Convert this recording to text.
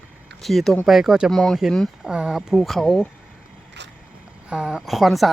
ขี่ตรงไปก็จะมองเห็น ภูเขา คอนสา